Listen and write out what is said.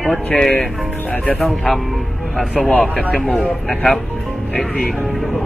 โค้ชเช จะต้องทำสวอบจากจมูกนะครับ อีก